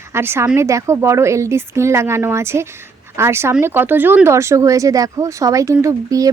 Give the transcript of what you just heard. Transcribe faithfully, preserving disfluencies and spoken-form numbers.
আর সামনে দেখো বড় এলইডি স্ক্রিন লাগানো আছে। আর সামনে কতজন দর্শক হয়েছে দেখো, সবাই কিন্তু বিয়ে।